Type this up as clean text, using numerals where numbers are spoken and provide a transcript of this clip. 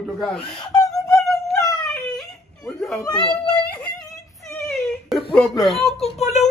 Uncle Polo, why? What happened? Why you eating? No problem. Uncle Polo,